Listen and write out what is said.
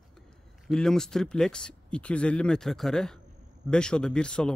Villamız triplex, 250 metrekare, 5 oda 1 salon.